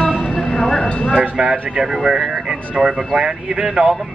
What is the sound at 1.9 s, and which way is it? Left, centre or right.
Speech, centre.